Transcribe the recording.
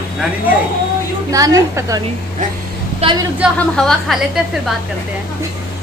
नानी नहीं आई? नानी पता नहीं। तो अभी रुक जाओ, हम हवा खा लेते हैं फिर बात करते हैं।